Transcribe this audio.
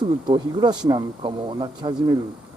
ると日暮らしなんかも鳴き始める。